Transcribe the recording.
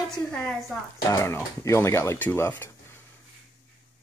Two has lost. I don't know. You only got like two left.